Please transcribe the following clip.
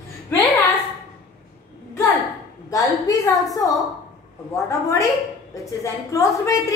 Whereas Gulf is also a water body which is enclosed by three.